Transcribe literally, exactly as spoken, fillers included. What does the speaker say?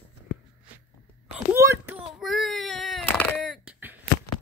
What the frick?